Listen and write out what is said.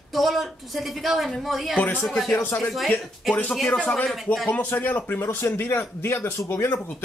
Todos los certificados el mismo día. Por eso es que quiero saber, por eso quiero saber cómo serían los primeros 100 días de su gobierno, porque usted